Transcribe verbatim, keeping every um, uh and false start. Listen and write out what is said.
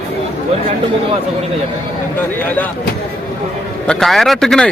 ഒരു രണ്ട് മൂന്ന് മാസം കൂടി കഴിയട്ടെ. കയറിട്ടിക്കണേ.